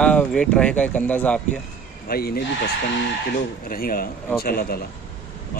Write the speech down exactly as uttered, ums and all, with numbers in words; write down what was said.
Wait रहेगा एक अंदाज़ा आपके? भाई इन्हें भी पचपन किलो रहेगा इंशाअल्लाह ताला।